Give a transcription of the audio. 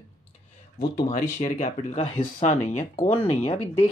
वो तुम्हारी share capital का हिस्सा नहीं है। कौन नहीं है अभी देख।